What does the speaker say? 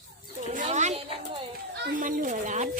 ร้อน มันหัวร้อน